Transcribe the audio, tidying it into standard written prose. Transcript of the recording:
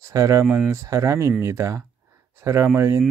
사람은 사람입니다. 사람을